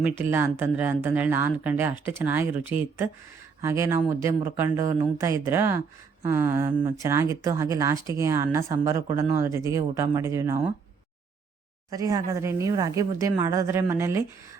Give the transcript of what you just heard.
Limit ಇಲ್ಲ ಅಂತಂದ್ರೆ ಅಂತಂದೇಳಿ ನಾನು ಅನ್ಕೊಂಡೆ. ಅಷ್ಟು ಚೆನ್ನಾಗಿ ರುಚಿ ಇತ್ತು. ಹಾಗೆ ನಾವು ಮುದ್ದೆ ಮುರ್ಕೊಂಡು ನುಂಗ್ತಾ ಇದ್ರೆ ಚೆನ್ನಾಗಿತ್ತು. ಹಾಗೆ ಲಾಸ್ಟಿಗೆ ಅನ್ನ ಸಾಂಬಾರು ಕೂಡ ಅದ್ರ ಜೊತೆಗೆ ಊಟ ಮಾಡಿದ್ವಿ ನಾವು. ಸರಿ, ಹಾಗಾದರೆ ನೀವು ರಾಗಿ ಮುದ್ದೆ ಮಾಡೋದ್ರೆ ಮನೇಲಿ.